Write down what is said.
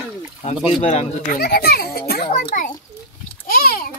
அங்கே பாரு, அங்கே.